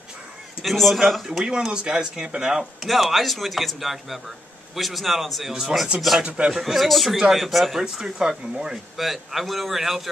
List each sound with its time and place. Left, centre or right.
0.6 s speech: centre
1.4 s speech: centre
2.9 s speech: centre
6.2 s a man's voice: centre
6.5 s speech: centre
7.8 s speech: centre